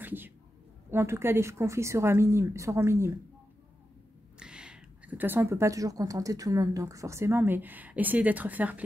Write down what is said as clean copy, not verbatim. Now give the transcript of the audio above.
Ou en tout cas, les conflits seront minimes. Parce que de toute façon, on ne peut pas toujours contenter tout le monde, donc forcément, mais essayez d'être fair play.